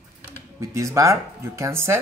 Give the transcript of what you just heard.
With this bar, you can set.